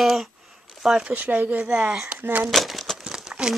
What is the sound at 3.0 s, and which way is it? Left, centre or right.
Crumpling, centre.